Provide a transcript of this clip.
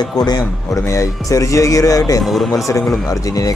റെക്കോർഡിനും ഉടമയായി. Sergio Aguero ആകട്ടെ 100 മത്സരങ്ങളും Argentina.